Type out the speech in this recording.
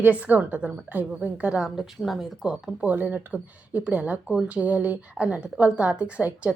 సీరియస్గా ఉంటుంది అనమాట. అయ్య బాబు, ఇంకా రామలక్ష్మి నా మీద కోపం పోలేనట్టుకుంది, ఇప్పుడు ఎలా కూల్ చేయాలి అని అంటది. వాళ్ళ తాతయ్యకి సైక్.